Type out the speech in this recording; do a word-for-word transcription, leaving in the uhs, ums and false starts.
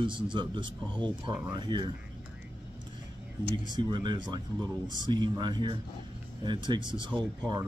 Loosens up this whole part right here. And you can see where there's like a little seam right here, and it takes this whole part.